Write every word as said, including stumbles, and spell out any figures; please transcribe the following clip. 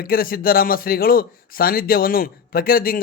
ಫಕೀರ ಸಿದ್ದರಾಮ ಶ್ರೀಗಳು ಸಾನ್ನಿಧ್ಯವನ್ನು ಫಕೀರದಿಂಗ.